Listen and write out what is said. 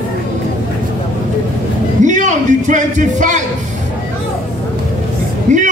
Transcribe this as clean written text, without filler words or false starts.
Ní on the 25 ní.